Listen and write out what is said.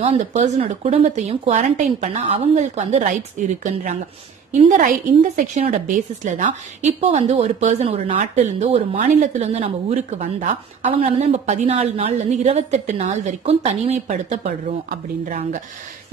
அந்த பர்சனோட குடும்பத்தையும் குவாரண்டைன் பண்ண அவங்களுக்கு வந்து ரைட்ஸ் இருக்குன்றாங்க. இந்த செக்ஷனோட பேசிஸ்ல தான் இப்போ வந்து ஒரு பர்சன் ஒரு நாட்டிலிருந்து ஒரு மாநிலத்திலிருந்து நம்ம ஊருக்கு வந்தா அவங்கள வந்து நம்ம 14 நாள்ல இருந்து 28 நாள் வரைக்கும் தனிமைப்படுத்தப்படுறோம் அப்படின்றாங்க.